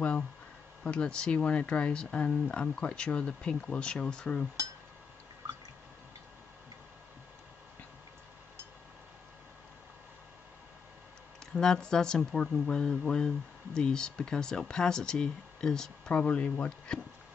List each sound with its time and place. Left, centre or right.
0.8 s speech: centre
11.5 s speech: centre
16.2 s speech: left